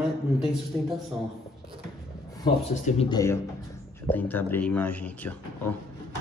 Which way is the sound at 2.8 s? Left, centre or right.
Left.